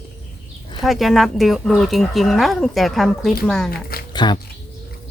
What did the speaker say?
ถ้าจะนับดูจริง ๆ นะตั้งแต่ทำคลิปมาน่ะ ครับ